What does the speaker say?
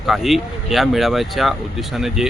काही या मेळाव्याच्या उद्देशाने जे.